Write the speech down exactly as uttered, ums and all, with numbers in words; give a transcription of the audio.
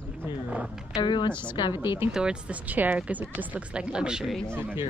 Everyone's just gravitating towards this chair because it just looks like luxury.